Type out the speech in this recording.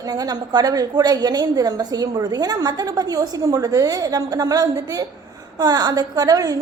என்னங்க, நம்ம கடவுள் கூட இணைந்து நம்ம செய்யும் பொழுது, ஏன்னா மற்றவங்களை பற்றி யோசிக்கும் பொழுது நம்மளாம் வந்துட்டு அந்த கடவுள்.